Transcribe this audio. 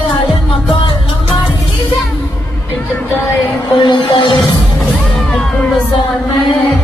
El culo.